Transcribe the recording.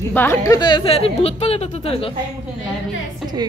बाघ को तो ऐसे, अरे भूत पकड़ा था तेरे को। ठीक।